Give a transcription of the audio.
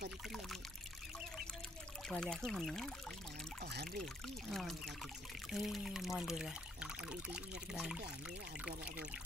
पनि अनि ल्याएको भन्नु? हाम्रै हो कि। ए, मन्दिरलाई। अनि उता यिनीहरू पनि सबै हाम्रै हो। अब।